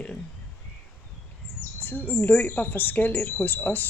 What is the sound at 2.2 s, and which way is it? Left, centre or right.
Speech, left.